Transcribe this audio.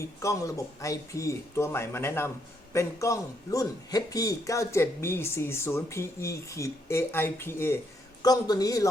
กล้องระบบ IP ตัวใหม่มาแนะนำเป็นกล้องรุ่น HP 97B40PE-AIPA กล้องตัวนี้